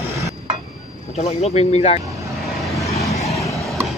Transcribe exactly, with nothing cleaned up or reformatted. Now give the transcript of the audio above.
Cho lội lốp mình mình ra.